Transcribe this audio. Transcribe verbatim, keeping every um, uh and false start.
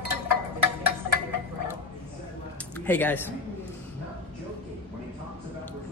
Hey guys.